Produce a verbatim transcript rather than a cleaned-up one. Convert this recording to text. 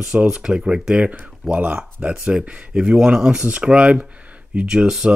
Episodes, click right there. Voila, that's it. If you wanna unsubscribe, you just uh,